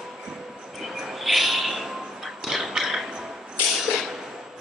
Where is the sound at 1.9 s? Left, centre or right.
Centre.